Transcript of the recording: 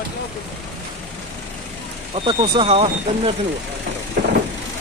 Yeɛṭikum ṣṣeḥḥa, tanemmirt-nwen.